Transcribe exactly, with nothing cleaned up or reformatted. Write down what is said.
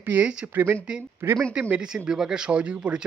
P H preventive preventive medicine বিভাগের সহযোগী পরিচালক।